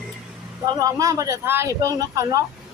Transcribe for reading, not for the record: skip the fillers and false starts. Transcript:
ตอนออกมาบ่ได้ถ่ายให้เบิ่งเนาะค่ะเนาะ